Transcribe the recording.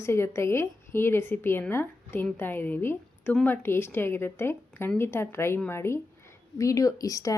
ಜೊತೆಗೆ ಈ ರೆಸಿಪಿಯನ್ನು ತಿಂತಾಯಿದ್ದೀವಿ. ತುಂಬ ಟೇಸ್ಟಿಯಾಗಿರುತ್ತೆ, ಖಂಡಿತ ಟ್ರೈ ಮಾಡಿ. ವಿಡಿಯೋ ಇಷ್ಟ.